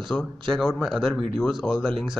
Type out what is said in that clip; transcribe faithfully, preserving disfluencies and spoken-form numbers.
Also check out my other videos, all the links.